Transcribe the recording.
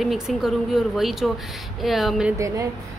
Mixing करूँगी और वही जो मैंने देना है।